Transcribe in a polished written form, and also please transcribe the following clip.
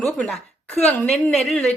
ดูพุ้นน่ะ เครื่องเน้นๆ เลย